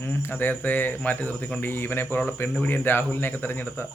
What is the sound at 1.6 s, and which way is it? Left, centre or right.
A man's voice, left.